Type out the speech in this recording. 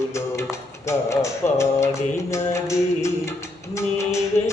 కాపాడినది నీవే.